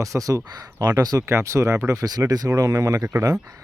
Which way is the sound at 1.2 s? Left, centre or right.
Right.